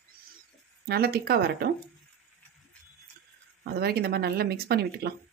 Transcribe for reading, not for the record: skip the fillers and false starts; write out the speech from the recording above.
நல்லா திக்காக வரட்டும். அது வரைக்கும் இந்த மாதிரி நல்லா மிக்ஸ் பண்ணி விட்டுக்கலாம்.